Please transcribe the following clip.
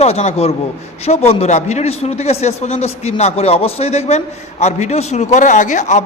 আলোচনা করব। সো বন্ধুরা, ভিডিওটি শুরু থেকে শেষ পর্যন্ত স্কিপ না করে অবশ্যই দেখবেন। আর ভিডিও শুরু করার আগে